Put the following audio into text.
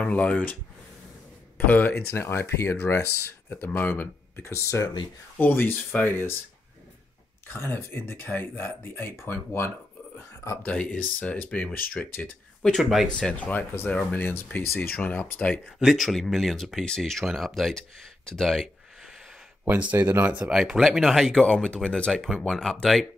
Download per internet IP address at the moment, because certainly all these failures kind of indicate that the 8.1 update is being restricted, which would make sense, right? Because there are millions of PCs trying to update, literally millions of PCs trying to update today, Wednesday the 9th of April. Let me know how you got on with the Windows 8.1 update.